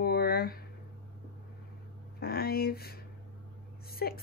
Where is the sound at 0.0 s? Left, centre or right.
Left.